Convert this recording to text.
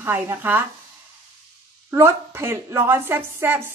ไทยนะคะ รสเผ็ดร้อนแซ่บๆ